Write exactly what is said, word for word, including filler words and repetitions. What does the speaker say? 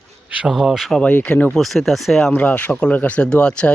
সহ সবাই এখানে উপস্থিত আছে। আমরা সকলের কাছে দোয়া চাই।